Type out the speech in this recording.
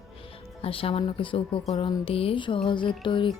আর সামান্য কিছু উপকরণ দিয়ে সহজে তৈরি।